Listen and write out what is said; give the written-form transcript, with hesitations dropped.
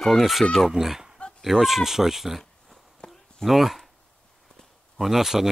Вполне съедобная и очень сочная. Но у нас она.